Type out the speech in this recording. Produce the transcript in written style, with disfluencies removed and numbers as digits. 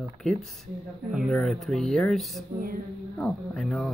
Kids under 3 years. Yeah. Oh, I know.